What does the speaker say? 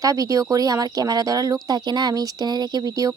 Video করি, আমার camera ধরার লোক থাকে না, আমি স্ট্যান্ডে রেখে ভিডিও।